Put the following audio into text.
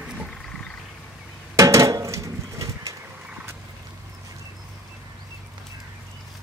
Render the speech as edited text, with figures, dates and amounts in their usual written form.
(no speech)